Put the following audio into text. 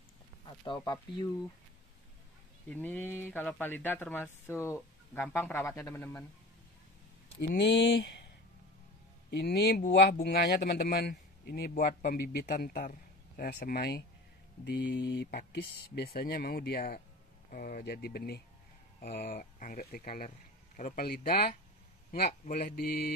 Atau papiu. Ini kalau Palida termasuk gampang perawatnya teman-teman. Ini buah bunganya teman-teman. Ini buat pembibitan ntar saya semai di pakis, biasanya mau dia jadi benih anggrek tricolor. Kalau Palida nggak boleh di.